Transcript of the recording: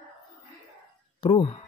ព្រោះ